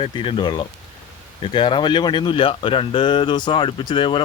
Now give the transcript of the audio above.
എത്തിയിട്ടുണ്ട് വെള്ളം. ഇത് കയറാൻ വലിയ പണിയൊന്നുമില്ല. ഒരു 2 ദിവസം അടുപ്പിച്ച് ഇതേപോലെ.